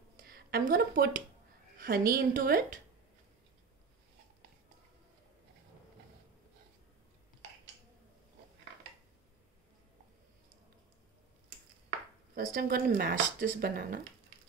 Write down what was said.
I'm going to put honey into it. First I'm going to mash this banana.